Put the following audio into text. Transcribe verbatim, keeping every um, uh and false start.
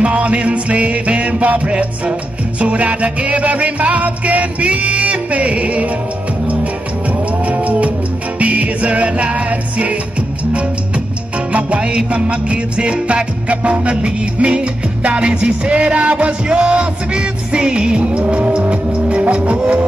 Morning slaving for bread, sir, so that every mouth can be fed. The Israelites, yeah. My wife and my kids, they pack up on to leave me. Darling, she said I was yours to be seen. Oh,